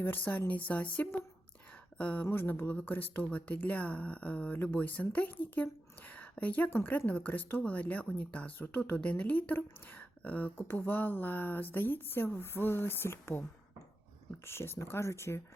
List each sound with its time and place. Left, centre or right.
0.0 s speech: left
1.7 s a sound: centre
2.2 s speech: left
14.4 s speech: left